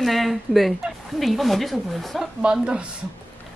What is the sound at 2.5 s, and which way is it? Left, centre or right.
Speech, right.